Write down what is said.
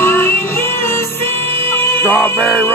Strawberry.